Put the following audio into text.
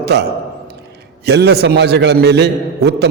ಎಲ್ಲ ಸಮಾಜಗಳ ಮೇಲೆ ಉತ್ತಮ.